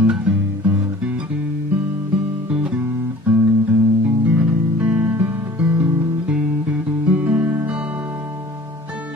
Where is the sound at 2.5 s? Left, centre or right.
Centre.